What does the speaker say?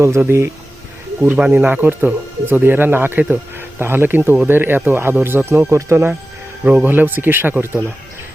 যদি কুরবানি না করতো, যদি এরা না খেত, তাহলে কিন্তু ওদের এত আদর যত্নও করতো না, রোগ হলেও চিকিৎসা করতো না।